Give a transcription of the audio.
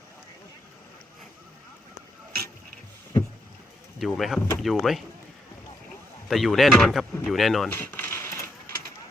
อยู่ไหมครับ อยู่ไหม แต่อยู่แน่นอนครับ อยู่แน่นอน